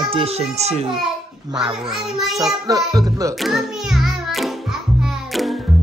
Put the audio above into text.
Addition to my room. So look, look, look, look.